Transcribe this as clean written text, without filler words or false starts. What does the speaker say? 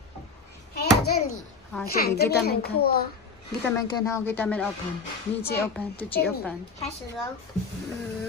还有这里，啊，这里看这边很酷哦。 Kita main can how kita main open. 你自己 open，自己 open。开始喽。